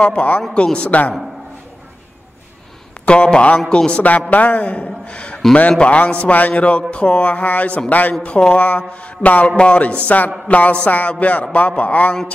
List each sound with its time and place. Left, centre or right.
0.0 s a man's voice: left
3.1 s a man's voice: left
4.3 s a man's voice: left
10.0 s a man's voice: left